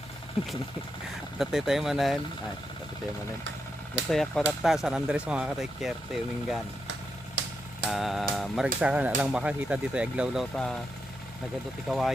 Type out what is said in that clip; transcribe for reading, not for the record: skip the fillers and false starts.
Datoy tayo manen. Ay, datoy tayo manen. Datoy ako tatta, San Andres, mga ka-take care, tayo Umingan. Maragsakan na lang makakita ditoy aglawlaw ta nagadu ti kawayan.